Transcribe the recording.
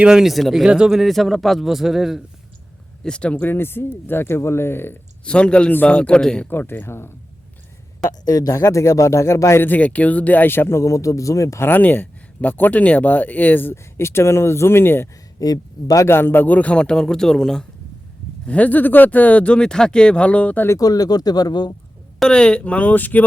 কিভাবে নিচ্ছেন আপনারা? এগুলা জমি নিয়েছি আমরা 5 বছরের স্ট্যাম্প করে নিছি, যাকে বলে সনকালীন বা কটে। কটে, হ্যাঁ। ঢাকা থেকে বা ঢাকার বাইরে থেকে কেউ যদি আইসা আপনাদের মতো জমি ভাড়া নিয়ে বা কটে নিয়ে বা স্ট্যাম্পের মধ্যে জমি নিয়ে এই বাগান বা গরু খামার টামার করতে পারবো না? হ্যাঁ, যদি জমি থাকে ভালো, তাহলে করলে করতে পারবো। মানুষ।